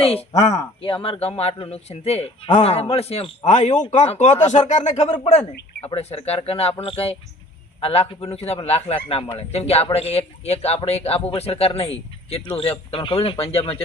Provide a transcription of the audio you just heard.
હા. કે અમારા ગામમાં આટલું નુકસાન છે, મળશે એમ. હા, એવું કાંક કહો તો સરકારને ખબર પડે ને. આપણે સરકાર કને આપણને કઈ આ લાખ રૂપિયા નુકસાન આપણે લાખ લાખ ના મળે, કેમ કે આપણે એક આપણે એક આપવું પડે, સરકાર નહીં. કેટલું છે તમને ખબર છે ને પંજાબમાં?